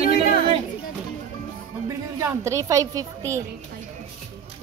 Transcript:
Magbili kayo dyan. 3,550.